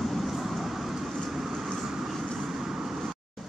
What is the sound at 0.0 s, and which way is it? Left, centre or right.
Vehicle, centre.